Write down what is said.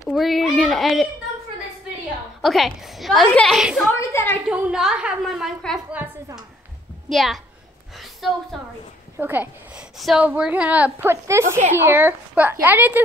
We're gonna edit them for this video. Okay. I was gonna sorry that I do not have my Minecraft glasses on. Yeah. So sorry. Okay. So we're gonna put this here. But edit the